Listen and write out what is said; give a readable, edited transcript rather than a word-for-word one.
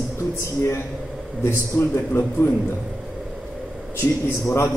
Constituție destul de plăpândă, ci izvora.